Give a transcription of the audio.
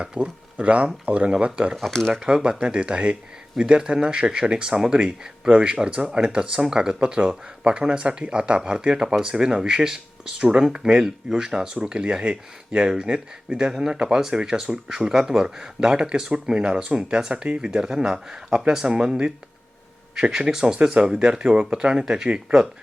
नागपूर, राम औरंगाबादकर आपल्याला ठळक बातम्या देत आहे. विद्यार्थ्यांना शैक्षणिक सामग्री, प्रवेश अर्ज आणि तत्सम कागदपत्र पाठवण्यासाठी आता भारतीय टपाल सेवेनं विशेष स्टुडंट मेल योजना सुरू केली आहे. या योजनेत विद्यार्थ्यांना टपाल सेवेच्या शुल्कांवर 10% सूट मिळणार असून त्यासाठी विद्यार्थ्यांना आपल्या संबंधित शैक्षणिक संस्थेचं विद्यार्थी ओळखपत्र आणि त्याची एक प्रत.